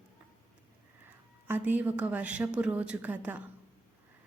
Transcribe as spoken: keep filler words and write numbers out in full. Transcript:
అది ఒక వర్షపు రోజు కథ.